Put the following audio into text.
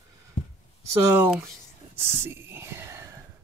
So, let's see.